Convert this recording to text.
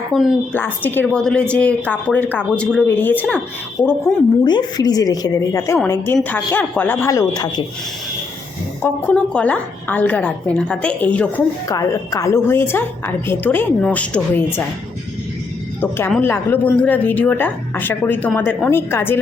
এখন প্লাস্টিকের বদলে যে কাপড়ের কাগজগুলো বেরিয়েছে না, ওরকম মুড়ে ফ্রিজে রেখে দেবে, তাতে অনেক দিন থাকে আর কলা ভালোও থাকে। কখনো কলা আলগা রাখবে না, তাতে এই রকম কালো হয়ে যায় আর ভেতরে নষ্ট হয়ে যায়। তো কেমন লাগলো বন্ধুরা ভিডিওটা? আশা করি তোমাদের অনেক কাজে।